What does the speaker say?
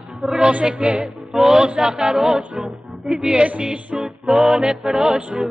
Πρόσεχε το ζάχαρό σου, την πίεση σου, το νεφρό σου.